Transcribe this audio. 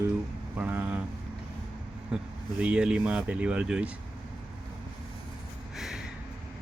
પણ રિયલીમાં પહેલી વાર જોઈશ.